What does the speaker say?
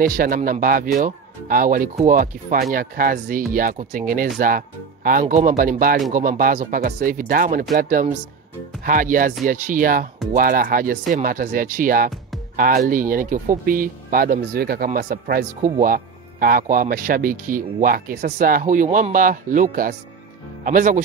Namna ambavyo walikuwa wakifanya kazi ya kutengeneza ngoma mbalimbali, ngoma ambazo mpaka sasa hivi Diamond Platnumz hajaziachia wala hajasema ataziachia lini. Yani kiufupi bado ameziweka kama surprise kubwa kwa mashabiki wake. Sasa huyu mwamba Lucas ameweza.